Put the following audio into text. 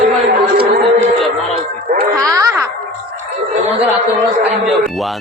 হ্যাঁ হ্যাঁ।